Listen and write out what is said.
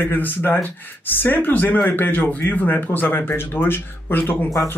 Da cidade. Sempre usei meu iPad ao vivo, na época eu usava o iPad 2, hoje eu tô com 4.